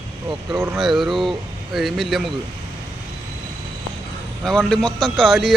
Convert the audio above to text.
Local ഓടണ ഒരു എയിമില്ല നമുക്ക്. വണ്ടി മൊത്തം കാലി.